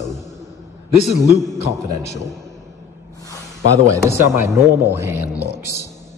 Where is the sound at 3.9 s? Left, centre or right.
Centre.